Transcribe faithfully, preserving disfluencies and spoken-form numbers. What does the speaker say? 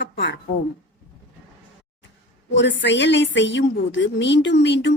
பார்ப்போம். ஒரு செயலை செய்யும் போது மீண்டும் மீண்டும்.